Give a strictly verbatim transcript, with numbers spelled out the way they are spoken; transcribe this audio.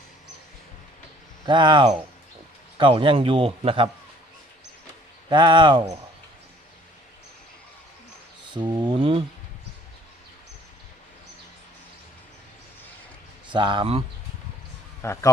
เก้า เก้ายังอยู่นะครับ เก้า ศูนย์ สาม อ่าเก้า